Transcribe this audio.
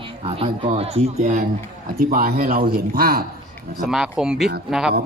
ท่านก็ชี้แจงอธิบายให้เราเห็นภาพ สมาคมบิ๊กนะครับ